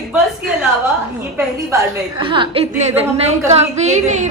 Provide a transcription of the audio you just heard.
Boss के अलावा ये पहली बार मैं हाँ, इतने दिन नहीं, कभी नहीं।